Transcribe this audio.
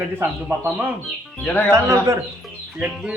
कधी सांगतो बाप्पा मग. ये नाही का? चाल लवकर एक बी.